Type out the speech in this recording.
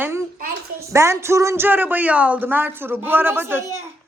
Ben turuncu arabayı aldım Ertuğrul. Bu araba da şeyi.